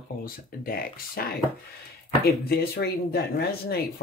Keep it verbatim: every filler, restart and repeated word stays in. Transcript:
Oracles deck. So, if this reading doesn't resonate for